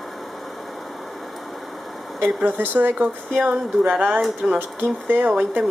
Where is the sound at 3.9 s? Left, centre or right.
Right.